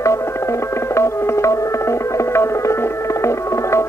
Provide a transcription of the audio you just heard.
(no speech)